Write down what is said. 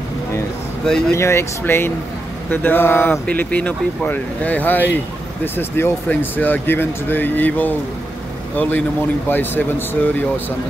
Yes. Can you explain to the Filipino people? Okay, hi. This is the offerings given to the evil early in the morning by 7:30 or something.